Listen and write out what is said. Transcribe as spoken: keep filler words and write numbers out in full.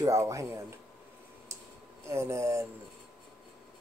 Out of hand. And then.